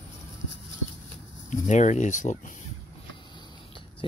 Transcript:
And there it is, look. See,